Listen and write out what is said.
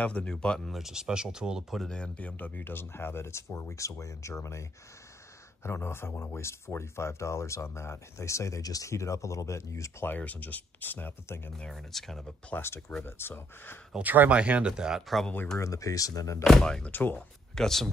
Have the new button. There's a special tool to put it in. BMW doesn't have it. It's 4 weeks away in Germany. I don't know if I want to waste $45 on that. They say they just heat it up a little bit and use pliers and just snap the thing in there, and it's kind of a plastic rivet. So I'll try my hand at that, probably ruin the piece and then end up buying the tool. Got some